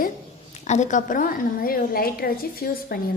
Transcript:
அதுக்கப்புறம் இந்த மாதிரி ஒரு லைட்டரை வச்சு ஃப்யூஸ் பண்ணிடணும்.